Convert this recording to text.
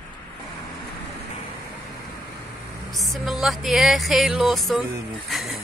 Bismillah deyə xeyirli olsun. Xeyirli olsun.